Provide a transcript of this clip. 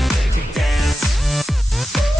Dance.